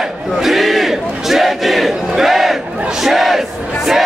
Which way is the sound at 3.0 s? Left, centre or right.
Centre.